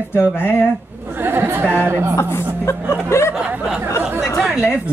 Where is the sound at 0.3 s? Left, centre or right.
Left.